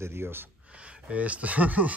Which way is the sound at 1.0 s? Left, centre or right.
Right.